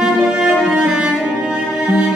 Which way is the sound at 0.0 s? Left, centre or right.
Centre.